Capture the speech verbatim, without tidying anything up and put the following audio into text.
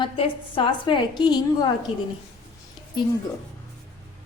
ಮತ್ತು ಸಾಸಿವೆ ಹಾಕಿ ಹಿಂಗು ಹಾಕಿದ್ದೀನಿ, ಹಿಂಗು.